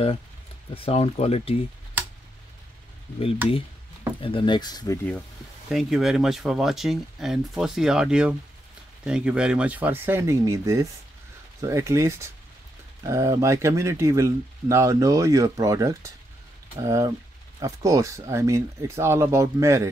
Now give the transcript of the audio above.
The sound quality will be in the next video. Thank you very much for watching, and Fosi Audio, thank you very much for sending me this. So at least my community will now know your product. Of course, I mean, it's all about merit.